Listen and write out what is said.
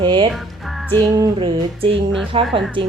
ท็จ จริงหรือจริงมีค่าความจริง